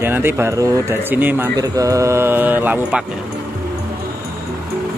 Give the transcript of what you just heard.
Ya, nanti baru dari sini mampir ke Lawu Park ya.